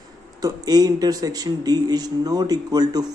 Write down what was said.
तो A intersection D is not equal to।